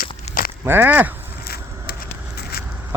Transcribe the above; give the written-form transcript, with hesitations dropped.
มา